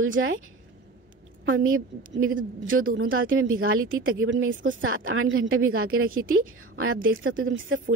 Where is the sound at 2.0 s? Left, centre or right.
Right.